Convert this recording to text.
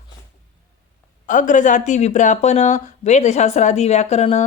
अग्रजाती विप्रापन वेदशास्त्रादी व्याकरण.